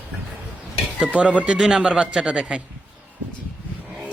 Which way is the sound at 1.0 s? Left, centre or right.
Centre.